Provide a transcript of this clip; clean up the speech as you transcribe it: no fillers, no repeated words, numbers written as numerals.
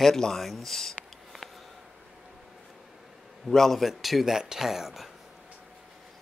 Headlines relevant to that tab.